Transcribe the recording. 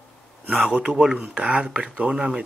No hago tu voluntad, perdóname.